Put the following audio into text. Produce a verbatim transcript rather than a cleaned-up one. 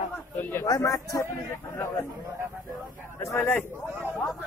ভাই মারছে।